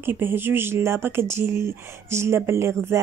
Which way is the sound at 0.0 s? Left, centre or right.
Right.